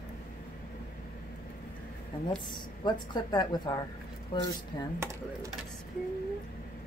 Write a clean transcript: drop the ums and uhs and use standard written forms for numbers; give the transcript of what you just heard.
And let's clip that with our clothespin. Clothespin.